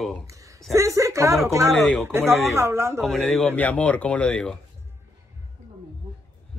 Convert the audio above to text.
O sea, Sí, claro, claro. ¿Cómo le digo? ¿Cómo le digo? Hablando ¿Cómo le digo, mi amor? ¿Cómo lo digo? Lo mismo.